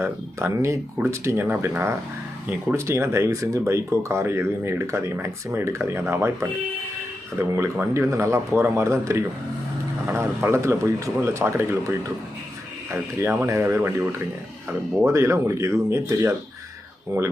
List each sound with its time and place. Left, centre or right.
0.0 s speech: right
17.1 s speech: right